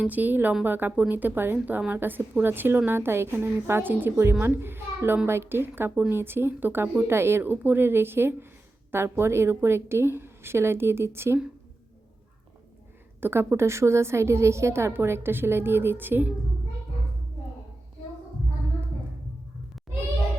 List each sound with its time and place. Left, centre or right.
0.0 s a woman's voice: right
13.1 s a woman's voice: right